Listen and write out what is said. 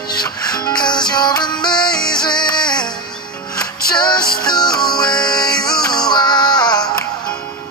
'Cause you're amazing, just the way you are.